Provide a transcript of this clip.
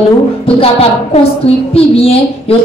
Nou pou n kapab konstwi pi byen yon.